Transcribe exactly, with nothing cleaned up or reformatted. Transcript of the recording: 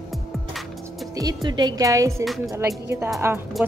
Seperti itu deh guys. Jadi sebentar lagi kita, ah bukan.